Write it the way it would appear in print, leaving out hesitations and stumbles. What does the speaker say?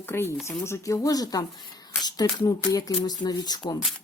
Українця. Можуть його ж там штрикнути якимось новічком.